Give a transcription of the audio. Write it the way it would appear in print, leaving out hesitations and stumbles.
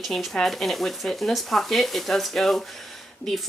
Change pad, and it would fit in this pocket. It does go the